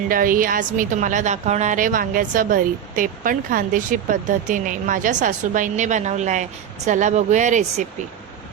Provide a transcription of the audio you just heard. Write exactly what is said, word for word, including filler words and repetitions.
मंडळी, आज मी तुम्हाला दाखवणार आहे वांग्याचं भरीत, ते पण खानदेशी पद्धतीने माझ्या सासूबाईंनी बनवलं आहे. चला बघूया रेसिपी.